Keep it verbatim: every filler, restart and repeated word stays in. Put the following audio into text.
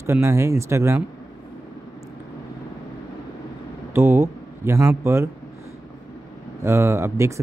करना है इंस्टाग्राम। तो यहाँ पर आप देख सकते।